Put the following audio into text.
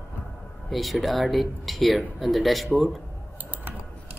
We should add it here on the dashboard.